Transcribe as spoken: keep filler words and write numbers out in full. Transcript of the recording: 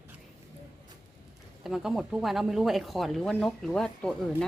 แต่มันก็หมดทุกวันเราไม่รู้ว่าไอ้ขอดหรือว่านกหรือว่าตัวอื่นนะ